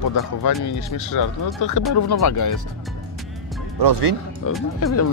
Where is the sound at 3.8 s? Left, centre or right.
Right.